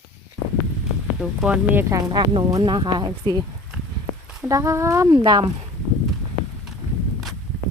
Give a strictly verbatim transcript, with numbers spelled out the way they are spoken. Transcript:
ดูก้อนเมฆทางด้านโน้นนะคะ FC ดำดำ